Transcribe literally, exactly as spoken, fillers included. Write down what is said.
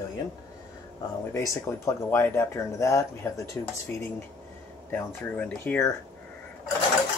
Uh, we basically plug the Y adapter into that. We have the tubes feeding down through into here.